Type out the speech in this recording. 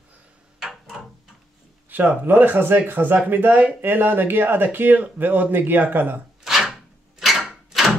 עכשיו, לא לחזק חזק מדי, אלא נגיע עד הקיר ועוד נגיעה קלה.